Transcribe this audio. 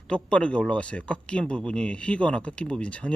똑바르게 올라갔어요. 꺾인 부분이 휘거나 꺾인 부분이 전혀.